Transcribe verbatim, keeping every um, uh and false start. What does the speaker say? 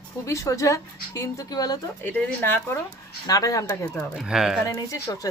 খুবই সোজা, কিন্তু কি বলতো, এটা যদি না করো নাটা ঝামটা খেতে হবে। হ্যাঁ। এখানে নিয়েছি সর্ষে।